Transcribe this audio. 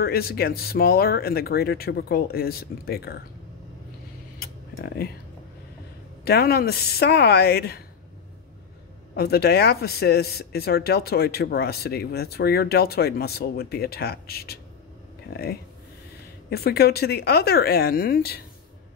Is again smaller and the greater tubercle is bigger. Okay. Down on the side of the diaphysis is our deltoid tuberosity. That's where your deltoid muscle would be attached. Okay. If we go to the other end,